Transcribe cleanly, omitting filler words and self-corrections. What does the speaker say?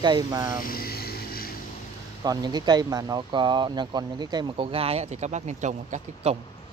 Cây mà còn những cái cây mà nó có, còn những cái cây mà có gai á, thì các bác nên trồng ở các cái cổng.